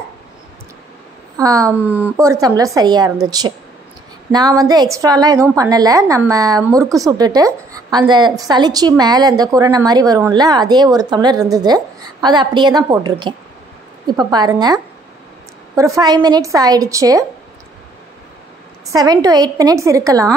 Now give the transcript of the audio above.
ஒரு டம்ளர் சரியாக இருந்துச்சு. நான் வந்து எக்ஸ்ட்ராலாம் எதுவும் பண்ணலை. நம்ம முறுக்கு சுட்டுட்டு அந்த சலிச்சு மேலே அந்த குரணை மாதிரி வரும்ல, அதே ஒரு டம்ளர் இருந்தது, அதை அப்படியே தான் போட்டிருக்கேன். இப்போ பாருங்கள், ஒரு 5 மினிட்ஸ் ஆயிடுச்சு. 7 to 8 minutes இருக்கலாம்.